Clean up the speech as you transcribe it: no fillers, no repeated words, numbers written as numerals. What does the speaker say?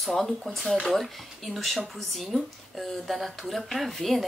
Só no condicionador e no shampoozinho da Natura pra ver, né?